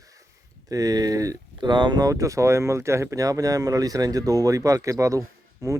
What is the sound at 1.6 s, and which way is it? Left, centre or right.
Speech, right.